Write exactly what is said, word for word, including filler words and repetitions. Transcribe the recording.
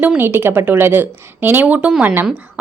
நீட்டிக்கப்பட்டுள்ளது. நினைவூட்டும் வண்ணம்.